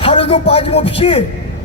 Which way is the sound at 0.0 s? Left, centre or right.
Left.